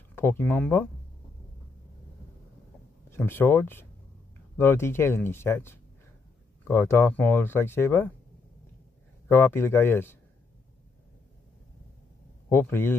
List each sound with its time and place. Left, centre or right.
0.1 s speech: centre
3.1 s speech: centre
9.3 s speech: centre
12.4 s speech: centre